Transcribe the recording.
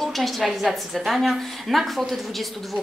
Część realizacji zadania na kwotę 22